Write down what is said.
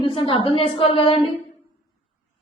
అంటే అర్థం చేసుకోవాలి కదండి.